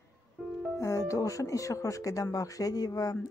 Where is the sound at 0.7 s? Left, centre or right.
Left.